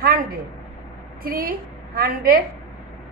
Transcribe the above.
100, 300.